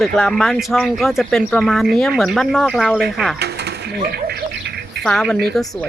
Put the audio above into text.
ตึกรามบ้านช่องก็จะเป็นประมาณนี้เหมือนบ้านนอกเราเลยค่ะ นี่ ฟ้าวันนี้ก็สวย